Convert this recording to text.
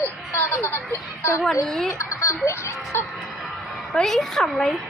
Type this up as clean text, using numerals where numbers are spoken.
จังหวะนี้ เฮ้ยขำอะไร